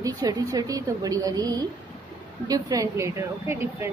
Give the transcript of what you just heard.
छोटी छोटी तो बड़ी वाली different letter. Okay, different.